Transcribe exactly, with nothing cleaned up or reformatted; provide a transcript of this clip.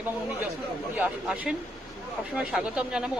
এবং উনি যখন উনি আসেন সবসময় স্বাগতম জানাবো।